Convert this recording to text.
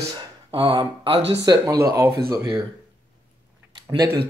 I just set my little office up here. Nothing's